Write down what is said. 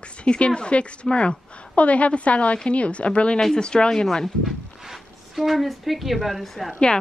He's getting fixed tomorrow. Oh, they have a saddle I can use. A really nice Australian one. Storm is picky about his saddle. Yeah,